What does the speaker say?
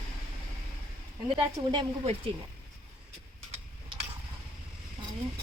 എന്നിട്ട് ആ ചൂണ്ട നമുക്ക് പൊരിച്ച് തിന്നാം.